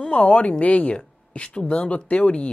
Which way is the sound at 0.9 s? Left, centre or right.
Left.